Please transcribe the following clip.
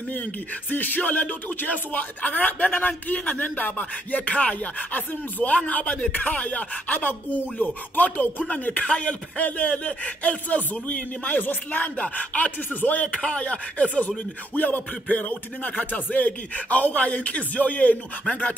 Eziningi sishiyo lento ukuthi uJesu bengenankinga nendaba yekhaya, asimzwanga abanekhaya abakulo, kodwa ukhuluma ngekhaya eliphelele elisezulwini. Mayezosilanda athi sizoya ekhaya elisezulwini, uyaba prepare uthi ningakhathazeki, awukaye inhliziyo yenu.